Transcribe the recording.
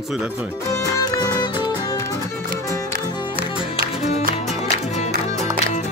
Танцуй, танцуй.